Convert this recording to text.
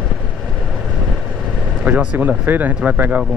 Hoje é uma segunda-feira, a gente vai pegar algum.